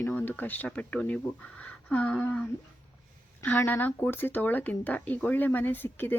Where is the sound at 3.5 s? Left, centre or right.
Left.